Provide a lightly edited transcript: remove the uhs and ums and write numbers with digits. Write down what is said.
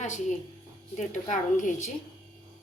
अशी ही देठं काढून घ्यायची.